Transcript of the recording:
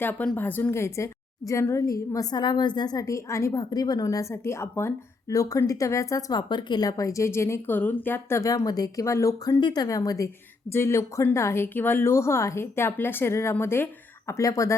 ते आपण भाजून घ्यायचे. जनरली मसाला भाजण्यासाठी आणि भाकरी बनवण्यासाठी आपण लोखंडी तव्याचाच वापर केला पाहिजे, जेणेकरून त्या तव्यामध्ये किंवा लोखंडी तव्यामध्ये जे लोखंड आहे किंवा लोह आहे ते आपल्या शरीरामध्ये आपल्या पदार्थ.